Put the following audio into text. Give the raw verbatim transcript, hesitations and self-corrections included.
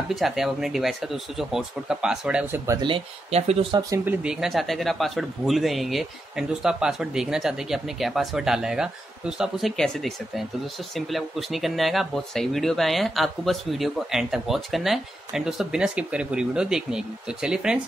आप भी चाहते हैं आप अपने डिवाइस का दोस्तों जो हॉटस्पॉट का पासवर्ड है उसे बदलें, या फिर दोस्तों आप सिंपली देखना चाहते हैं अगर आप पासवर्ड भूल गए होंगे एंड दोस्तों आप पासवर्ड देखना चाहते हैं कि आपने क्या पासवर्ड डाला है, तो दोस्तों आप उसे कैसे देख सकते हैं। तो दोस्तों सिंपली आपको कुछ नहीं करना है, आप बहुत सही वीडियो पे आए हैं, आपको बस वीडियो को एंड तक वॉच करना है एंड दोस्तों बिना स्किप करे पूरी वीडियो देखने की। तो चलिए फ्रेंड्स।